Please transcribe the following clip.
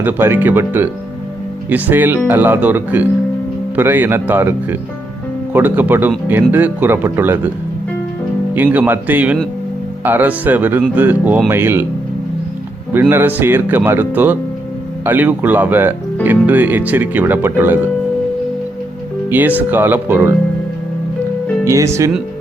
அது பறிக்கப்பட்டு இஸ்ரேல் அல்லாதோருக்கு, பிற இனத்தாருக்கு கொடுக்கப்படும் என்று கூறப்பட்டுள்ளது. இங்கு மத்தேயுவின் அரச விருந்து ஓமையில் விண்ணரசு ஏற்க மறுத்தோர் அழிவுக்குள்ளாவர் என்று எச்சரிக்கை விடப்பட்டுள்ளது. இயேசு கால பொருள். இயேசுவின்